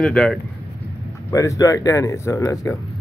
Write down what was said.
In the dark. But it's dark down here, so let's go.